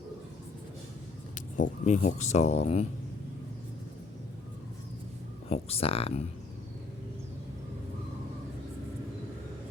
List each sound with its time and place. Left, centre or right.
1.5 s speech: left
5.5 s speech: left